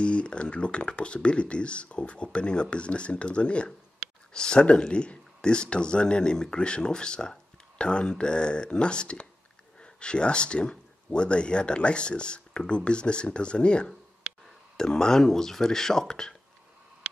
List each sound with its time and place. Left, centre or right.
0.0 s speech: left